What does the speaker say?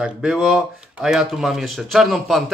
Tak było. A ja tu mam jeszcze Czarną Panterę.